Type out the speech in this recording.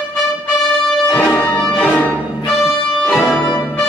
(no speech)